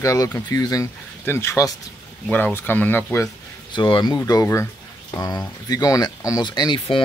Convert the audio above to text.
Got a little confusing. Didn't trust what I was coming up with, so I moved over. If you go in almost any form.